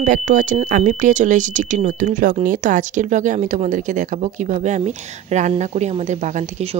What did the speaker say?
Back to our channel. আমি প্রিয়া চলে এসেছি একটি নতুন ব্লগ নিয়ে। তো আজকের ব্লগে আমি তোমাদেরকে দেখাবো কিভাবে আমি রান্না করি আমাদের বাগান থেকে।